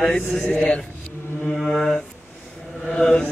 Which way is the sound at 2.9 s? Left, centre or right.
Centre.